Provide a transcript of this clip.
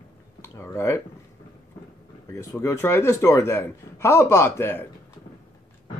Alright. I guess we'll go try this door then. How about that?